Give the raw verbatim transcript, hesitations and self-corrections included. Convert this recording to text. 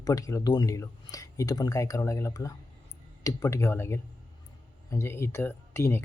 तिप्पट केलं, दोन लिहिलो. इथं पण काय करावं लागेल आपल्याला? तिप्पट घ्यावं लागेल, म्हणजे इथं तीन एक्स.